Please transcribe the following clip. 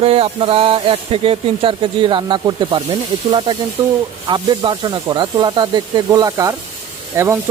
আপনারা 1 থেকে 3-4 কেজি রান্না করতে পারবেন। এই চুলাটা কিন্তু আপডেট ভার্সনে করা। চুলাটা দেখতে গোলাকার এবং।